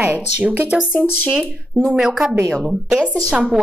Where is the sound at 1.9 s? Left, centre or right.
Centre.